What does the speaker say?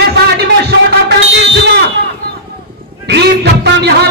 Team कप्तान यहाँ।